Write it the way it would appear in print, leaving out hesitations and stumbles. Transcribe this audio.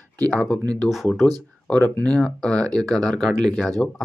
कि आप अपनी 2 फ़ोटोज़ और अपने एक आधार कार्ड लेके आ जाओ।